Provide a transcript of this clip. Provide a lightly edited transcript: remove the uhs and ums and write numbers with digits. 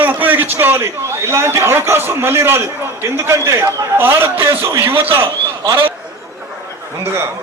ఉపయోగించుకోవాలి. ఇలాంటి అవకాశం మళ్ళీ రాదు. ఎందుకంటే భారతదేశం యువత ముందుగా.